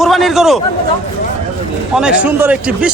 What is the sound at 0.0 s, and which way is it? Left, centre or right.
Speech, centre.